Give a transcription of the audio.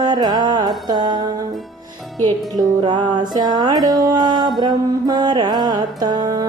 రాత, ఎట్లు రాశాడో ఆ బ్రహ్మరాత.